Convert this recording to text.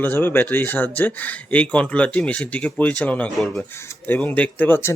যাবে। ব্যাটারির সাহায্যে এই কন্ট্রোলারটি মেশিনটিকে পরিচালনা করবে। এবং দেখতে পাচ্ছেন।